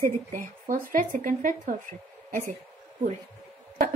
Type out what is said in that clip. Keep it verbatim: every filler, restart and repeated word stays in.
दिखते हैं, first fret, second fret, third fret, ऐसे पूरे।